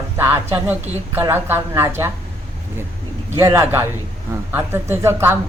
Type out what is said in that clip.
अचानक एक कलाकार नाचा गेला गावी. आता त्याचं काम.